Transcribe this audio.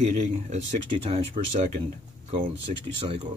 Repeating at 60 times per second, called 60 cycles.